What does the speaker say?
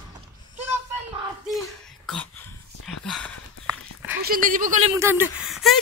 Tu non fermarti. Ecco, raga. Scende tipo con le mutande.